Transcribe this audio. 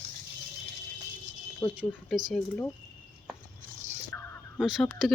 প্রচুর ফুটেছে এগুলো। আর সব থেকে।